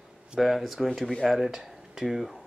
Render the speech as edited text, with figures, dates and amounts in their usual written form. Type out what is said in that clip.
Then it's going to be added to